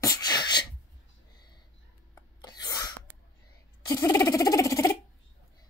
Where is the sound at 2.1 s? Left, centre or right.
Centre.